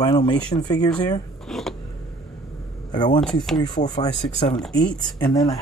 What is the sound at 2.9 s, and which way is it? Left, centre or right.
Speech, centre.